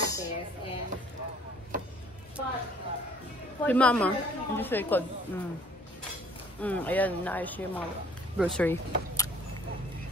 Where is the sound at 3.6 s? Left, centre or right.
Centre.